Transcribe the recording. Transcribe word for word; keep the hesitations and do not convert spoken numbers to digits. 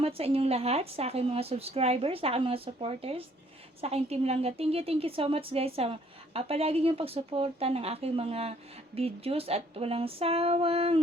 Sa inyong lahat, sa aking mga subscribers, sa aking mga supporters, sa aking Team Langga. Thank you, thank you so much, guys, sa uh, palagi niyong pagsuporta ng aking mga videos at walang sawang.